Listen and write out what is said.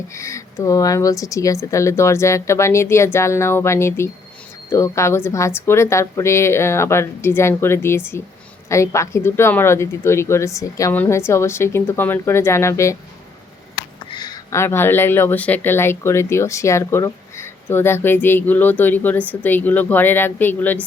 তো আমি বলছি ঠিক আছে, তাহলে দরজা একটা বানিয়ে দিই আর জানলাও বানিয়ে দিই। তো কাগজ ভাঁজ করে তারপরে আবার ডিজাইন করে দিয়েছি। আর এই পাখি দুটো আমার অদিতি তৈরি করেছে। কেমন হয়েছে অবশ্যই কিন্তু কমেন্ট করে জানাবে। আর ভালো লাগলে অবশ্যই একটা লাইক করে দিও, শেয়ার করো। তো দেখো এই যে এইগুলো তৈরি করেছে, তো এইগুলো ঘরে রাখবে, এগুলো।